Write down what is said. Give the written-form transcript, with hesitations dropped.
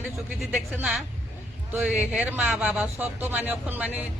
চুকিতে দেখছে না তো হের মা বাবা সব তো মানে এখন মানে।